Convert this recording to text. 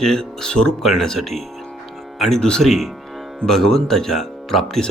स्वरूप कळण्यासाठी आणि दुसरी भगवंताच्या प्राप्तीसाठी.